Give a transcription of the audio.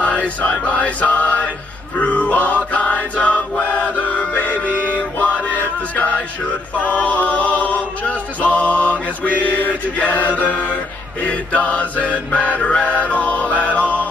Side by side, through all kinds of weather, baby, what if the sky should fall? Just as long as we're together, it doesn't matter at all, at all.